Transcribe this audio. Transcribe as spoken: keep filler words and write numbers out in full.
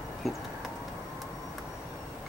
(no speech)